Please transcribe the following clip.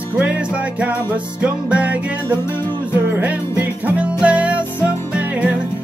Disgrace like I'm a scumbag and a loser and becoming less a man.